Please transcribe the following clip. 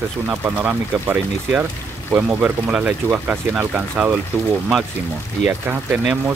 Es una panorámica para iniciar. Podemos ver cómo las lechugas casi han alcanzado el tubo máximo. Y acá tenemos